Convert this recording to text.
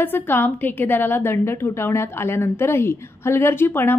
काम ठेकेदाराला दंड ठोठावण्यात आल्यानंतरही हलगर्जीपणा.